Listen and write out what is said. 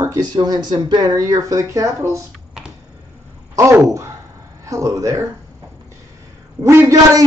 Marcus Johansson banner year for the Capitals. Oh, hello there. We've got a